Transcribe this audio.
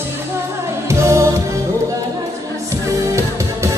마요. 꼭 안아주세요.